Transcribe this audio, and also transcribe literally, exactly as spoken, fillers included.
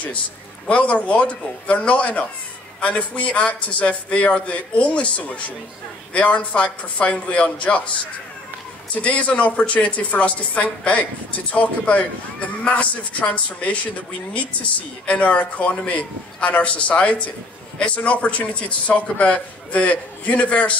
While they're laudable, they're not enough. And if we act as if they are the only solution, they are in fact profoundly unjust. Today is an opportunity for us to think big, to talk about the massive transformation that we need to see in our economy and our society. It's an opportunity to talk about the universal